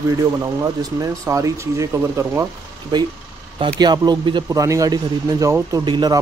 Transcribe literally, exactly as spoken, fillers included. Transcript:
Video बनाऊंगा जिसमें सारी चीज़ें कवर करूंगा कि भाई, ताकि आप लोग भी जब पुरानी गाड़ी खरीदने जाओ तो डीलर आप।